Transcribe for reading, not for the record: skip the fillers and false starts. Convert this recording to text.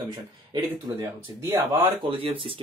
Commission, এটাকে তুলে দেওয়া হচ্ছে, দিয়ে আবার কলেজিয়াম সিস্টেম।